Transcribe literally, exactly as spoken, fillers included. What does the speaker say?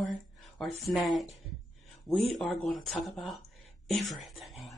Or snack. We are going to talk about everything.